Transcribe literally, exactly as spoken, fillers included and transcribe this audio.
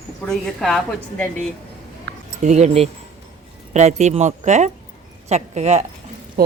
ఇప్పుడు ఇక కాపు వచ్చిందండి. ఇదిగోండి, ప్రతి మొక్క చక్కగా.